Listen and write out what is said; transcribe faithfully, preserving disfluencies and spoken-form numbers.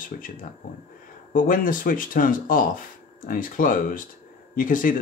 Switch at that point. But when the switch turns off and is closed, you can see that